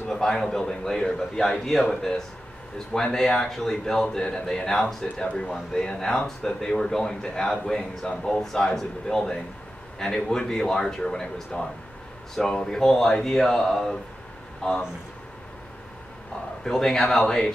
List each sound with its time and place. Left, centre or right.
0.1 s speech: centre
14.6 s speech: centre
16.6 s speech: centre